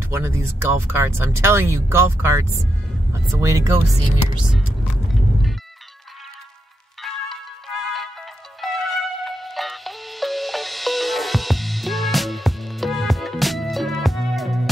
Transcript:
One of these golf carts. I'm telling you, golf carts, that's the way to go, seniors.